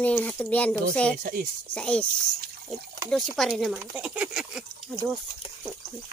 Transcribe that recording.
Yung hotdog diyan, 12. 12, 6. 6. 12 pa rin naman. Dos.